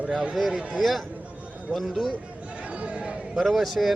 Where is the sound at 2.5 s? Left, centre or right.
Right.